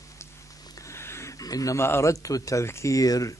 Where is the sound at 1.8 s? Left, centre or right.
Left.